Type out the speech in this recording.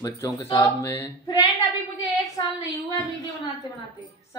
बच्चों के साथ में। फ्रेंड अभी मुझे 1 साल नहीं हुआ है वीडियो बनाते बनाते।